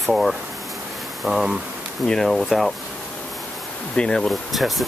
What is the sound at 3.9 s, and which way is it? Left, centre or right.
Speech, centre.